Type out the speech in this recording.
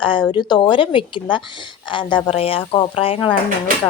ഒരു തോരൻ വെക്കുന്ന എന്താ പറയുക കോപ്രായങ്ങളാണ് നിങ്ങൾ.